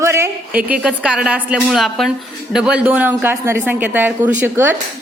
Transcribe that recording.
बरोबर आहे. एक एकच कार्ड असल्यामुळं आपण डबल दोन अंक असणारी संख्या तयार करू शकत.